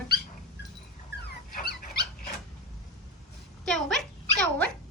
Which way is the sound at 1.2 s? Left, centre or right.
Left.